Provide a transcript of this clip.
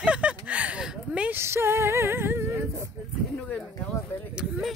Mission.